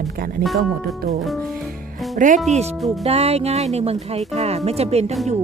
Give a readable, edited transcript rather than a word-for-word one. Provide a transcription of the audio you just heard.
อนกัน อันนี้ก็หัวโตๆ Radish ปลูกได้ง่ายในเมืองไทยค่ะ ไม่จำเป็นต้องอยู่